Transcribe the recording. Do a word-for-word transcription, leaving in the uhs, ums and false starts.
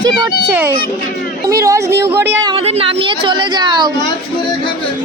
কি পড়ছে? তুমি রোজ নিউ গড়িয়ায় আমাদের নামিয়ে চলে যাও।